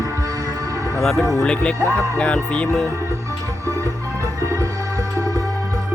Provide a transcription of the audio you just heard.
เราเป็นอู่เล็กๆนะครับ งานฝีมือ